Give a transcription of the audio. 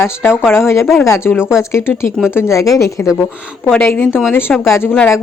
কাজটাও করা হয়ে যাবে, আর গাছগুলোকেও আজকে একটু ঠিক মতন জায়গায় রেখে দেবো। পরে একদিন তোমাদের সব গাছগুলো রাখবো।